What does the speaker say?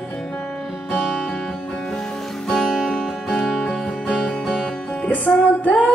Io sono te.